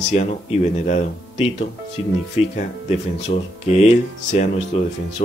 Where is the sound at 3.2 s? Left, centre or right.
Left.